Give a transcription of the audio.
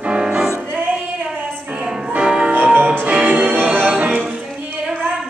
They'd have asked me about you, about you. Don't get it right.